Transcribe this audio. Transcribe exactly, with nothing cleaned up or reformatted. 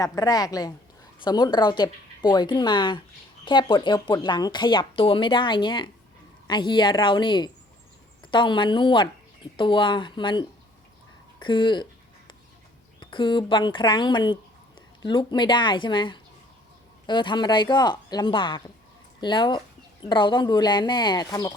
ดับแรกเลย สมมุติเราเจ็บป่วยขึ้นมา แค่ปวดเอวปวดหลังขยับตัวไม่ได้เงี้ย อาเฮียเรานี่ ต้องมานวดตัวมัน คือ คือบางครั้งมัน ลุกไม่ได้ใช่ไหม เออทำอะไรก็ลำบาก แล้วเราต้องดูแลแม่ทำกับ